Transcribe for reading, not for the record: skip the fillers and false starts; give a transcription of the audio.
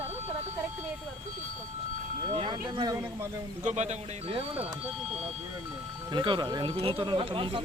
తర్వాత correct wait వరకు తీసుకొస్తారు. ఇంకో బాత కూడా. వెనకరా, ఎందుకు పోతున్నారు అట్లా ముందు?